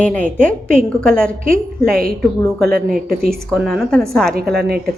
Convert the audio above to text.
నేనైతే పింక్ కలర్కి light blue colour net తీసుకున్నాను. తన sorry colour net.